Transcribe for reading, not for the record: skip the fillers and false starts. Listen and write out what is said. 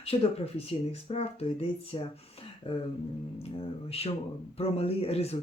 Щодо професійних справ, то йдеться що про малі результати.